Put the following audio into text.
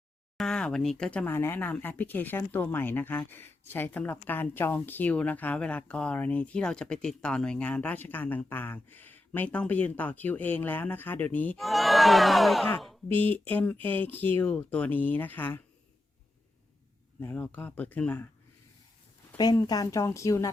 วันนี้ก็จะมาแนะนำแอปพลิเคชันตัวใหม่นะคะ ใช้สำหรับการจองคิวนะคะ เวลากรณีที่เราจะไปติดต่อหน่วยงานราชการต่างๆ ไม่ต้องไปยืนต่อคิวเองแล้วนะคะ เดี๋ยวนี้เชิญมาเลยค่ะ BMAQ ตัวนี้นะคะ แล้วเราก็เปิดขึ้นมา เป็นการจองคิวนัด